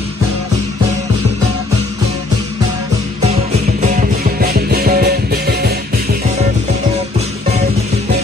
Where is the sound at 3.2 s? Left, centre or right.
Right.